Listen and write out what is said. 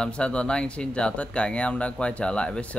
Làm xe Tuấn Anh xin chào tất cả anh em đã quay trở lại với xưởng.